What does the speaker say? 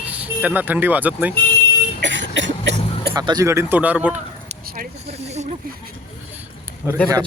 त्यांना थंडी वाजत नाही. हाताची घडीन तोंडावर बोट. अरे.